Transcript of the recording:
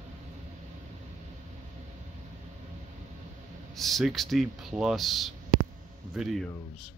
60 plus videos.